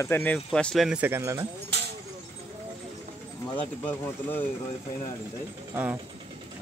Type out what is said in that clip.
ఎన్ని ఫస్ట్లో ఎన్ని సెకండ్లనా? మొదటి బహుమతులు 20 పైన ఆడింటాయి.